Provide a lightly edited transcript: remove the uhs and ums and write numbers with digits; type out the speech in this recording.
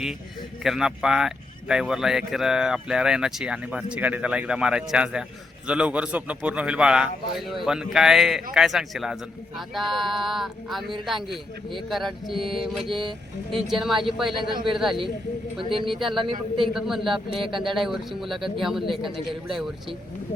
किरणाप्पा ड्रायव्हरला या आपल्या रैनाची आणि भारची गाडी त्याला एकदा मारायची चान्स द्या. तुझं लवकर स्वप्न पूर्ण होईल बाळा. पण काय काय सांगशील अजून? आता आमिर डांगे हे कराडचे, म्हणजे त्यांची आणि माझी पहिल्यांदाच भेट झाली, पण त्यांना मी फक्त एकदाच म्हणलं, आपल्या एखाद्या ड्रायव्हरची मुलाखत घ्या म्हणलं, एखाद्या गरीब ड्रायव्हरची.